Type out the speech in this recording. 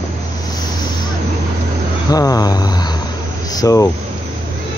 So.